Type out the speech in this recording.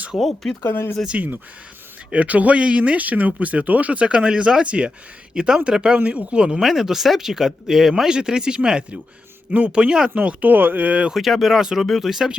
Сховав під каналізаційну. Чого я її нижче не опустив? Того, що це каналізація, і там треба певний уклон. У мене до септика майже 30 метрів. Ну, понятно, хто хоча б раз робив той септик.